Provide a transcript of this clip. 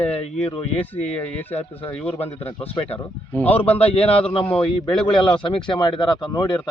ಇವರು AC officer ಇವ್ರು ಬಂದಿದ್ರಂತೆ ಹೊಸಪೇಟರು. ಅವ್ರು ಬಂದಾಗ ಏನಾದ್ರು ನಮ್ಮ ಈ ಬೆಳೆಗಳೆಲ್ಲ ಸಮೀಕ್ಷೆ ಮಾಡಿದಾರ ಅಥವಾ ನೋಡಿರ್ತಾರೆ.